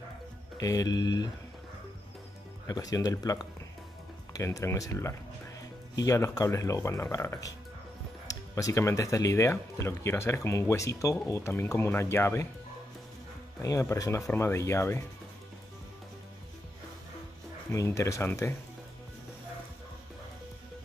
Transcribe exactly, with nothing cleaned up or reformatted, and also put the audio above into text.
el, la cuestión del plug que entra en el celular. Y ya los cables lo van a agarrar aquí. Básicamente esta es la idea de lo que quiero hacer. Es como un huesito o también como una llave. A mí me parece una forma de llave muy interesante.